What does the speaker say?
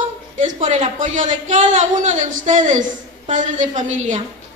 Es por el apoyo de cada uno de ustedes, padres de familia.